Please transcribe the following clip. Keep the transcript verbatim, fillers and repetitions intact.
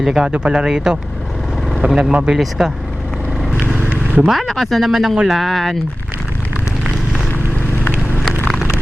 Delikado pala rito pag nagmabilis ka. Lumalakas na naman ang ulan.